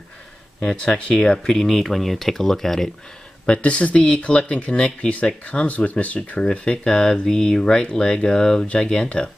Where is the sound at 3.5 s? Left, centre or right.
Left.